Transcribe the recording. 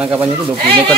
Penangkapannya itu 20 meter.